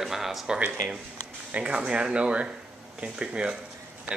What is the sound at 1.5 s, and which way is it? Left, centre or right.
Speech, right.